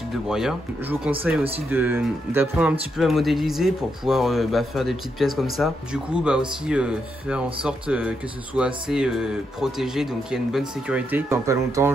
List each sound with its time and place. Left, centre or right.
0.3 s speech: centre